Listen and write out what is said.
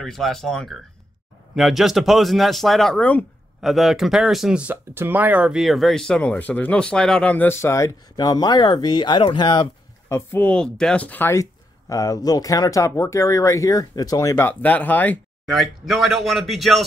Batteries last longer. Now, just opposing that slide out room, the comparisons to my RV are very similar. So there's no slide out on this side. Now, on my RV, I don't have a full desk height little countertop work area right here. It's only about that high. Now, I know I don't want to be jealous.